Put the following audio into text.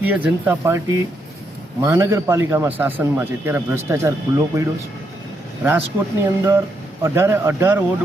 Bharatiya Janata party મહાનગરપાલિકામાં શાસનમાં છે ત્યારે ભ્રષ્ટાચાર ખુલ્લો પડ્યો છે. રાજકોટની અંદર 18 18 વોર્ડ.